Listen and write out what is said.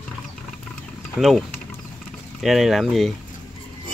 Nu, ra đây làm gì?